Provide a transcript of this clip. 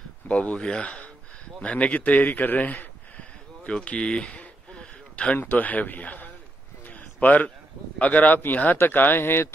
बाबू भैया नहाने की तैयारी कर रहे हैं क्योंकि ठंड तो है भैया, पर अगर आप यहाँ तक आए हैं।